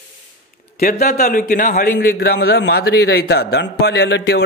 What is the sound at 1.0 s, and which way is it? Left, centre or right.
A man's voice, left.